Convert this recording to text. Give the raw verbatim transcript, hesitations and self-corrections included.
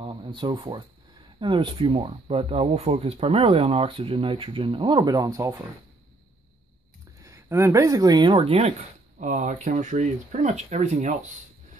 Um, and so forth. And there's a few more, but uh, we'll focus primarily on oxygen, nitrogen, a little bit on sulfur. And then basically inorganic uh, chemistry is pretty much everything else.